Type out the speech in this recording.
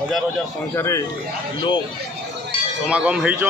ହଜାର ହଜାର ସଂଖ୍ୟାରେ ଲୋକ୍ ସମାଗମ ହେଇଛନ୍।